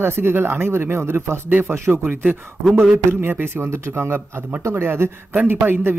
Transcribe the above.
ரசிகர்கள் அனைவருமே வந்துட்டு first day first show குறித்து ரொம்பவே பெருமையாக பேசி வந்துட்டு இருக்காங்க. அது மட்டும் கிடையாது, கண்டிப்பாக இந்த